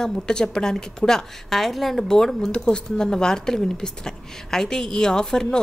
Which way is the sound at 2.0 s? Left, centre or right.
Centre.